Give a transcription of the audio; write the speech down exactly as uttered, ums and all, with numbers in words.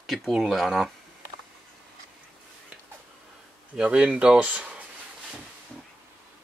Pulleana. Ja Windows.